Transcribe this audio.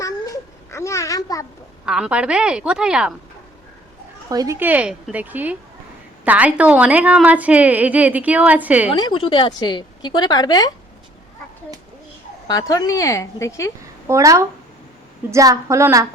আমি আম পাবো। আম পারবে? কোথায় আম? ওইদিকে দেখি। তাই তো অনেক আম আছে, এই যে এদিকেও আছে, অনেক উঁচুতে আছে। কি করে পারবে? পাথর নিয়ে দেখি। ওরাও যা হলো না।